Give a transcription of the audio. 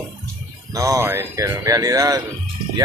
No, es que en realidad ya.